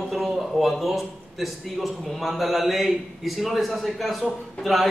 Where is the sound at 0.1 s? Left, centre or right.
Centre.